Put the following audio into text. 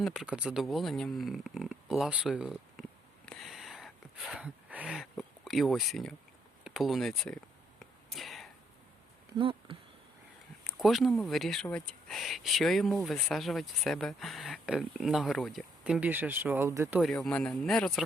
Наприклад, з задоволенням ласую і осінню полуницею. Ну, кожному вирішувати, що йому висаджувати в себе на городі. Тим більше, що аудиторія в мене не розрахована.